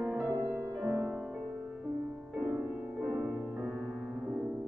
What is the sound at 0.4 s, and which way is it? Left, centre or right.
Music, right.